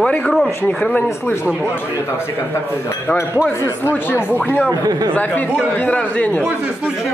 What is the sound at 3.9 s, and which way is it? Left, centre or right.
Speech, left.